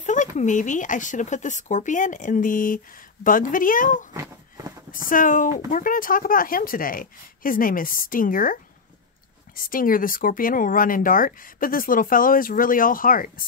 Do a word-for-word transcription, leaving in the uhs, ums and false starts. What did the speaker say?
I feel like maybe I should have put the scorpion in the bug video. So we're going to talk about him today. His name is Stinger. Stinger the scorpion will run and dart, but this little fellow is really all heart.